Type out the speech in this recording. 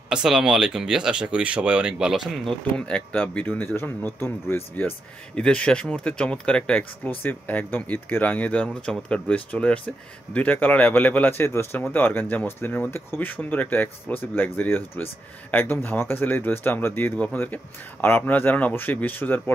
আসসালামু আলাইকুম বিয়াস, আশা করি সবাই অনেক ভালো আছেন। নতুন একটা ভিডিও নিয়ে চলে আসলাম, নতুন ড্রেস বিয়ার্স। ঈদের শেষ মুহূর্তে চমৎকার একটা এক্সক্লুসিভ, একদম ঈদকে রাঙিয়ে দেওয়ার মতো চমৎকার ড্রেস চলে আসছে। দুইটা কালার অ্যাভেলেবেল আছে এই ড্রেসটার মধ্যে, অর্গানজা মসলিনের মধ্যে খুবই সুন্দর একটা exclusive luxurious dress. একদম ধামাকা সেলে এই ড্রেসটা আমরা দিয়ে দেবো আপনাদেরকে। আর আপনারা জানেন অবশ্যই 20 রোজার পর।